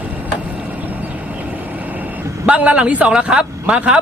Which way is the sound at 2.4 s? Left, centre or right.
Centre.